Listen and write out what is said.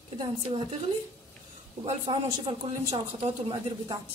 كده هنسيبها تغلي، وبألف هنا وشفا الكل يمشي على الخطوات والمقادير بتاعتي.